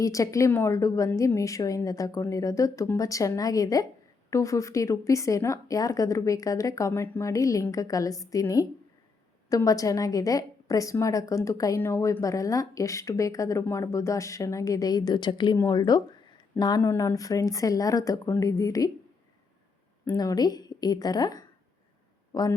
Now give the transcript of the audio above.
ಈ ಚಕ್ಲಿ ಮೋಲ್ಡು ಬಂದು ಮೀಶೋಯಿಂದ ತಗೊಂಡಿರೋದು, ತುಂಬ ಚೆನ್ನಾಗಿದೆ. 250 ರುಪೀಸ್ ಏನೋ. ಯಾರಿಗಾದ್ರೂ ಬೇಕಾದರೆ ಕಾಮೆಂಟ್ ಮಾಡಿ, ಲಿಂಕ್ ಕಳಿಸ್ತೀನಿ. ತುಂಬ ಚೆನ್ನಾಗಿದೆ. ಪ್ರೆಸ್ ಮಾಡೋಕ್ಕಂತೂ ಕೈ ನೋವೇ ಬರಲ್ಲ, ಎಷ್ಟು ಬೇಕಾದರೂ ಮಾಡ್ಬೋದು, ಅಷ್ಟು ಚೆನ್ನಾಗಿದೆ ಇದು ಚಕ್ಲಿ ಮೋಲ್ಡು. ನಾನು ನನ್ನ ಫ್ರೆಂಡ್ಸ್ ಎಲ್ಲರೂ ತಗೊಂಡಿದ್ದೀರಿ. ನೋಡಿ, ಈ ಥರ. ಒನ್.